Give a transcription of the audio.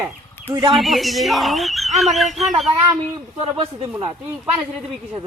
তুই যে আমার বসতি দিবি। আমার এই ঠান্ডা জায়গা, আমি তোরা বসে দিব না, তুই পানি ছেড়ে দিবি কিসের?